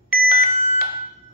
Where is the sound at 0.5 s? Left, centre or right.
Left.